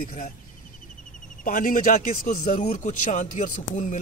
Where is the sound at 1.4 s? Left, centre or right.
Left.